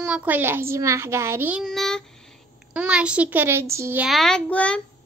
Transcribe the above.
Uma colher de margarina, uma xícara de água.